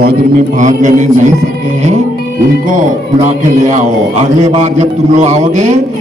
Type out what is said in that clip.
भोजन में भाग लेने नहीं सके हैं, उनको बुला के ले आओ। अगले बार जब तुम लोग आओगे।